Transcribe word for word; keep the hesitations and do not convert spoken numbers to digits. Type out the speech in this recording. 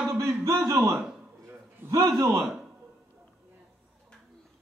To be vigilant. Vigilant.